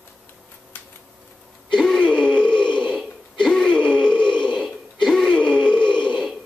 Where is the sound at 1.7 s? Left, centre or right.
Centre.